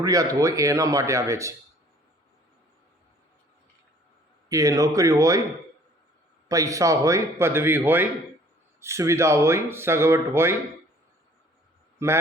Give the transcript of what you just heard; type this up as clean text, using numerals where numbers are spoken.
જરૂરિયાત હોય એના માટે આવે છે. એ નોકરી હોય, પૈસા હોય, પદવી હોય, સુવિધા હોય, સગવડ હોય.